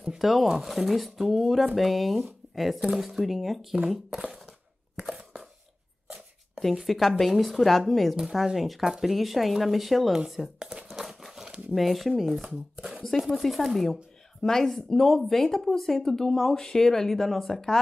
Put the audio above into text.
Então, ó, você mistura bem essa misturinha aqui. Tem que ficar bem misturado mesmo, tá, gente? Capricha aí na mexelância. Mexe mesmo. Não sei se vocês sabiam, mas 90% do mau cheiro ali da nossa casa